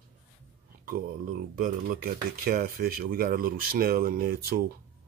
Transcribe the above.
Go a little better look at the catfish. Oh, we got a little snail in there too.